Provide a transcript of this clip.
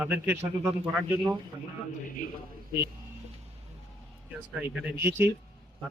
তাদেরকে সচেতন করার জন্য আমরা এই এখানে নিয়েছি।